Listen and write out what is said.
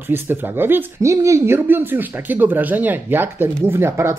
Krwisty flagowiec, niemniej nie robiący już takiego wrażenia jak ten główny aparat.